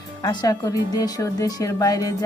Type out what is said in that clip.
আশা করি দেশ ও দেশের বাইরে।